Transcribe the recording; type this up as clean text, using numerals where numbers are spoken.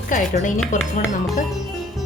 ആയിട്ടുണ്ട്. ഇനി കുറച്ചും കൂടെ നമുക്ക്